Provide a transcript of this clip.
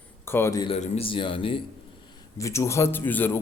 Karilerimiz yani vücuhat üzere.